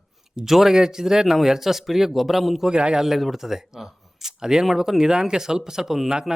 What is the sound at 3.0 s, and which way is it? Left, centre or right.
Speech, centre.